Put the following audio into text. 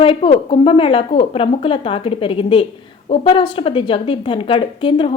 వైపు కుంభమేళాకు ప్రముఖుల తాకిడి పెరిగింది. ఉపరాష్ట్రపతి జగదీప్ ధన్ఖడ్, కేంద్ర